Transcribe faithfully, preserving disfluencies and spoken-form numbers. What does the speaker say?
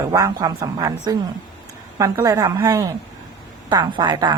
ว่างความสัมพันธ์ ซึ่ง มันก็เลยทำให้ ต่างฝ่ายต่าง